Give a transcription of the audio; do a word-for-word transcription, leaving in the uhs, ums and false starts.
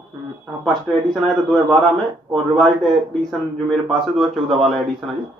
हाँ, first edition आया था दो हज़ार बारह में और रिवाइज्ड एडिशन जो मेरे पास है दो हज़ार चौदह वाला एडिशन है।